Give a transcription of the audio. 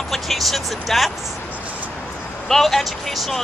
Complications and deaths, low educational